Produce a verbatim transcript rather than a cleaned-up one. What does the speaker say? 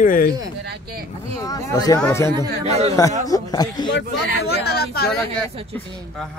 Lo siento, lo siento. Por favor, bota la pared. Eso, chiquilín.